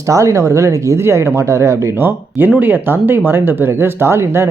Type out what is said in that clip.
ஸ்டாலின் அவர்கள் எனக்கு எதிரி ஆகிட மாட்டாரு அப்படின்னும், என்னுடைய தந்தை மறைந்த பிறகு ஸ்டாலின் தான்.